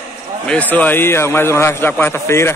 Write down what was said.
Começou aí mais um racha da quarta-feira.